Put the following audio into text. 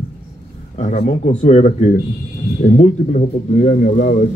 A Ramón Consuegra, que en múltiples oportunidades me hablaba de